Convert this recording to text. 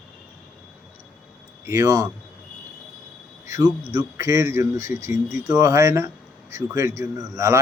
এবং সুখ দুঃখের জন্য সে চিন্তিত হয় না, সুখের জন্য।